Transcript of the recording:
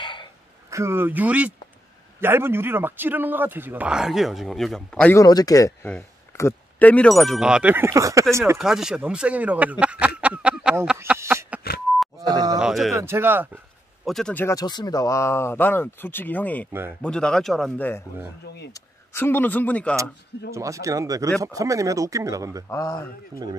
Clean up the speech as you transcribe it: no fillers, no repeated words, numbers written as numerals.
그 유리, 얇은 유리로 막 찌르는 것 같아 지금. 빨개요 지금 여기 한번. 아, 이건 어저께 네. 그 때 밀어가지고. 아, 때 밀어. 때 밀어. 그 아저씨가 너무 세게 밀어가지고. 아우 씨. 아, 어쨌든 제가 졌습니다. 와, 나는 솔직히 형이 네. 먼저 나갈 줄 알았는데 네. 승부는 승부니까. 좀 아쉽긴 한데 그래도 선배님 해도 웃깁니다. 근데 아, 선배님.